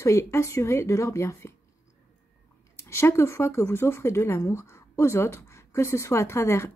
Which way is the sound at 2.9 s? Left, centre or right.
Left.